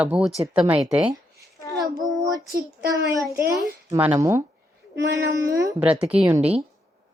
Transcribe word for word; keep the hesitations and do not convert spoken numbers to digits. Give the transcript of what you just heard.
ప్రభువు చిత్తమైతే ప్రభువు చిత్తమైతే మనము మనము బ్రతికియుండి.